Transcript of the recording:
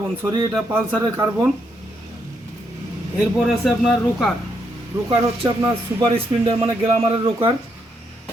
Sorry, এটা পালসারের carbon. এরপর আছে আপনার রোকার। রোকার হচ্ছে আপনার সুপার স্প্লেন্ডার, মানে গ্ল্যামারের রোকার।